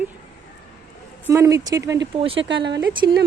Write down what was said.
మనం ఇచ్చేటువంటి పోషకాల వల్ల చిన్న.